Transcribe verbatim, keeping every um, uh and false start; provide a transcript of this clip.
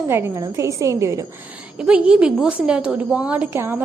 കാര്യങ്ങളും ഫേസ് ചെയ്യേണ്ടി വരും. ഇപ്പോൾ ഈ ബിഗ് ബോസിന്റെ അകത്ത് ഒരുപാട് ക്യാമറ.